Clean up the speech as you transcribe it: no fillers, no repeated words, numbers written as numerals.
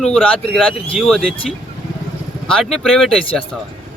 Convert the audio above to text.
నువ్వు రాత్రికి రాత్రి జీవో తెచ్చి వాటిని ప్రైవేటైజ్ చేస్తావా?